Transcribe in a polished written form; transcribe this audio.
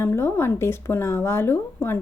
1 tea spoon ఆవాలు, 1